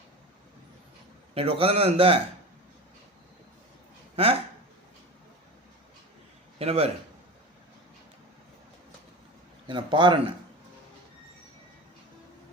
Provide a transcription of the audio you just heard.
Night உட்காந்துனா இருந்த? ஆ, என்ன பாரு, என்ன பாரு, என்ன.